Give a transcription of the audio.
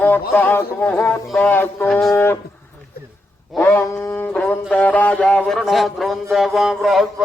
సుముహూర్తోస్తు. ఓం ధ్రువంత రాజా వరుణో ధ్రువంత.